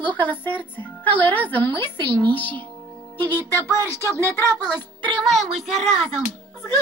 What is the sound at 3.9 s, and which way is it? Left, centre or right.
Speech, right.